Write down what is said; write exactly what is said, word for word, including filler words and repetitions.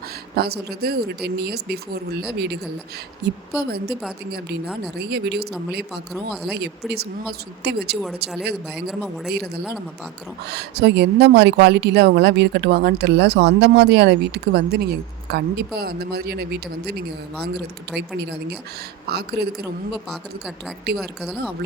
நான் சொல்கிறது ஒரு ten years before உள்ள வீடுகளில். இப்போ வந்து பார்த்திங்க அப்படின்னா நிறைய வீடியோஸ் நம்மளே பார்க்குறோம். அதெல்லாம் எப்படி சும்மா சுற்றி வச்சு உடைச்சாலே அது பயங்கரமாக உடையிறதெல்லாம் நம்ம பார்க்குறோம். ஸோ எந்த மாதிரி குவாலிட்டியில் அவங்கெல்லாம் வீடு கட்டுவாங்கன்னு தெரில. ஸோ அந்த மாதிரியான வீட்டுக்கு வந்து நீங்கள் கண்டிப்பாக அந்த மாதிரியான வீட்டை வந்து நீங்கள் வாங்குறதுக்கு ட்ரை பண்ணிடாதீங்க. பார்க்குறதுக்கு ரொம்ப பார்க்குறதுக்கு அட்ராக்டிவாக இருக்கிறதெல்லாம் அவ்வளோ.